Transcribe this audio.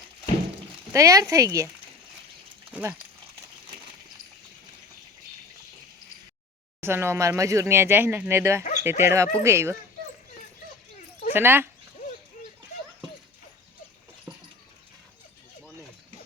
તૈયાર થઈ ગયા. વાહ. સોનો અમાર મજૂર ત્યાં જાય ને નેદવા, તે તેડવા પૂગે આવ્યો. સના.